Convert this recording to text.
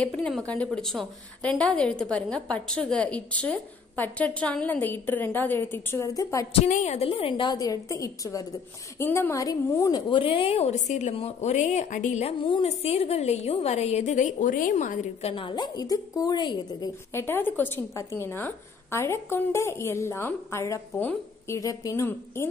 எப்படி நம்ம கண்டுபிடிச்சோம்? ரெண்டாவது எழுத்து பாருங்க, பற்றுக இற்று, பற்றற்றான்ல அந்த இற்று ரெண்டாவது எழுத்து இற்று வருது, பற்றினை அதுல ரெண்டாவது எழுத்து இற்று வருது. இந்த மாதிரி மூணு ஒரே ஒரு சீர்ல ஒரே அடியில மூணு சீர்கள்லையும் வர எதுகை ஒரே மாதிரி இருக்கனால இது கூழை எதுகை. எட்டாவது கொஸ்டின் பாத்தீங்கன்னா, அழக்கொண்ட எல்லாம் அழப்போம் இழப்பினும்.